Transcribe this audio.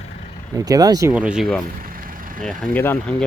계단식으로 지금 한 계단 한 계단.